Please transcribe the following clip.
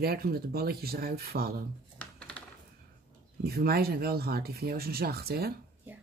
Werkt omdat de balletjes eruit vallen. Die van mij zijn wel hard, die van jou zijn zacht, hè? Ja.